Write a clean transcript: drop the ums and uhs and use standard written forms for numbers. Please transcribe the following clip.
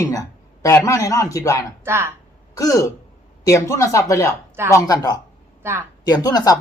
เนี่ย 8 มาแน่นอนคิดว่านะ จ้า คือเตรียมทุนทรัพย์ไว้แล้ว จ้ะ ลองกันเถอะ จ้า เตรียมทุนทรัพย์